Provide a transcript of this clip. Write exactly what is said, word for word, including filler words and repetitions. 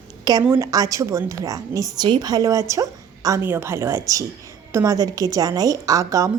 কেমন আছো বন্ধুরা? নিশ্চয়ই ভালো আছো, আমিও ভালো আছি। তোমাদেরকে জানাই আগাম।